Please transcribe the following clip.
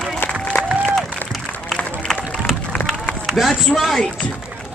That's right.